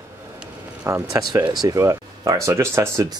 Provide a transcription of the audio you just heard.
And test fit it, see if it works. Alright, so I just tested